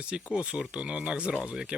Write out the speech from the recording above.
Стійкого сорту, але однак зразу, як я.